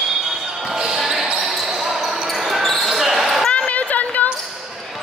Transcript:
8秒進攻。